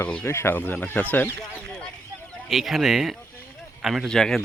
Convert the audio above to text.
সকলকে স্বাগত জানাচ্ছি। আচ্ছা, এখানে আমি একটা জায়গায়।